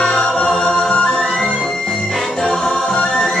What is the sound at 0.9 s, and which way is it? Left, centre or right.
Music, left.